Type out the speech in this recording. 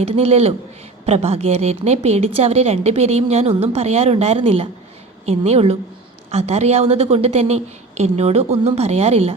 ഇരുന്നില്ലല്ലോ. പ്രഭാകരേട്ടനെ പേടിച്ച് അവരെ രണ്ടുപേരെയും ഞാൻ ഒന്നും പറയാറുണ്ടായിരുന്നില്ല എന്നേ ഉള്ളൂ. അതറിയാവുന്നത് കൊണ്ട് തന്നെ എന്നോട് ഒന്നും പറയാറില്ല.